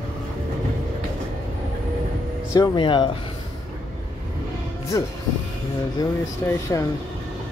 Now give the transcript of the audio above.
Zillmere Station.